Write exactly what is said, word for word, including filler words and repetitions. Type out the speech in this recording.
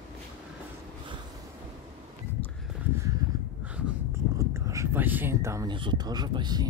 Тут тоже бассейн, там внизу тоже бассейн.